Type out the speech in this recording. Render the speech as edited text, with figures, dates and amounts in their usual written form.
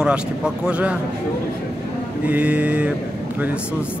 Мурашки по коже и присутствие.